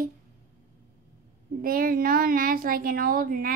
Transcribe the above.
There's no nest like an old nest.